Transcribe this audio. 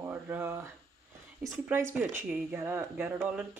और इसकी प्राइस भी अच्छी है, $11।